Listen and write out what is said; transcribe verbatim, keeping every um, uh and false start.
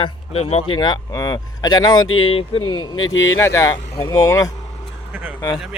เริ่ม blocking แล้วอ่าอาจารย์นักดนตรีขึ้นเวทีน่าจะหกโมงเนาะ อ่ะ